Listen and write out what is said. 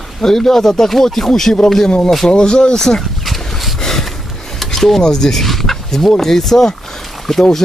Ребята, так вот, текущие проблемы у нас продолжаются. Что у нас здесь? Сбор яйца. Это уже